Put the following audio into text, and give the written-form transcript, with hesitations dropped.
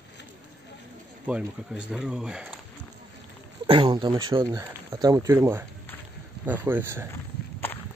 Пальма какая здоровая. Вон там еще одна. А там и тюрьма находится.